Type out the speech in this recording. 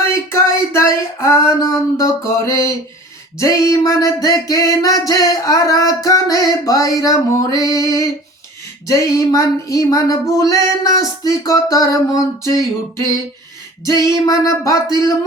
কায়দায় আনন্দ করে, যে ইমান দেখে না যে আরাকানে বাইরা মরে, যে ইমান ইমান বলে নাস্তিকতার মঞ্চে উঠে, যে ইমান বাতিল।